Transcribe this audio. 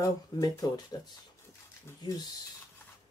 Method that you use.